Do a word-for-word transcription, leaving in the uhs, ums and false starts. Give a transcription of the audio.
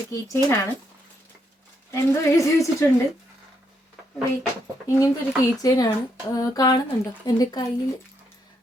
Key chain ആണ്. എന്തോ എഴുതി വെച്ചിട്ടുണ്ട്. ദേ, ഇങ്ങനത്തെ ഒരു കീ ചെയിൻ ആണ്. കാണുന്നുണ്ടോ എന്റെ കയ്യിൽ?